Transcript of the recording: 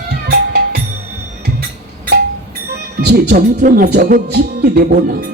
যে যন্ত্রণা জগৎ জীবকে দেব না।